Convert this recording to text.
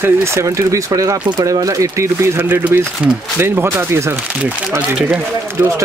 70 rupees पड़ेगा आपको कड़े वाला, 80 rupees, 100 rupees, range बहुत आती है सर। जी हाँ जी, ठीक है। जो।